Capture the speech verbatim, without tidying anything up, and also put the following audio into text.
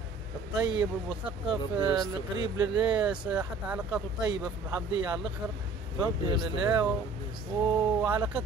الطيب المثقف القريب للناس، حتى علاقاته طيبة في المحمدية على الآخر، فهمتني ولا لا؟ وعلاقات.